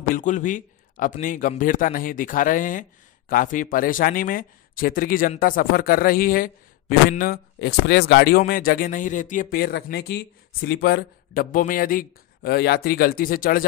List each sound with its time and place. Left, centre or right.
0.1 s speech: left